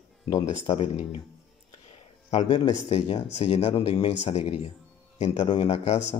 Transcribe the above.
donde estaba el niño. Al ver la estrella, se llenaron de inmensa alegría. Entraron en la casa.